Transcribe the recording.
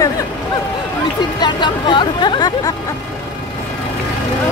Mitinglerden var mı?